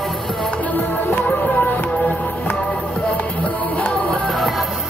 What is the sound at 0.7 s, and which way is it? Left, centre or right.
Music, left.